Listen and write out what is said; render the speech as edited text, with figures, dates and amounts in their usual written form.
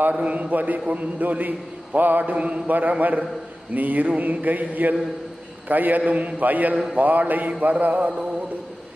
ஆறும் பலி கொண்டொலி பாடும் பரமர் நீருங்கையல் கயலும் வயல் வாழை வராலோடு.